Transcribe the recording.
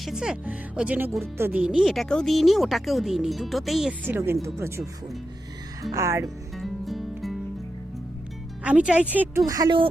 এসেছে, ওই জন্য গুরুত্ব দিইনি, এটাকেও দিইনি ওটাকেও দিইনি, দুটোতেই এসেছিল কিন্তু প্রচুর ফুল। আর আমি চাইছি একটু ভালো।